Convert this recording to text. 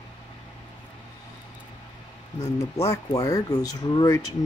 And then the black wire goes right